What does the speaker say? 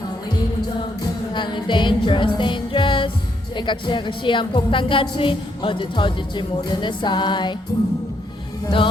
나는 dangerous, dangerous. 각시각시한 폭탄같이 언제 터질지 모르는 사이. 너.